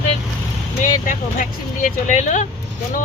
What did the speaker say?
মেয়ে দেখো ভ্যাকসিন দিয়ে চলে এলো, কোনো।